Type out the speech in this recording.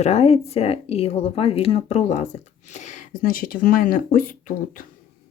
Збирається і голова вільно пролазить. Значить, в мене ось тут.